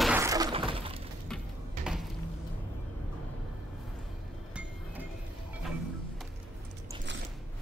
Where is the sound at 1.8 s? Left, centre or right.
Centre.